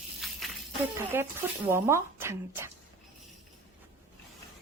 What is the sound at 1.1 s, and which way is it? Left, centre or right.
A woman's voice, centre.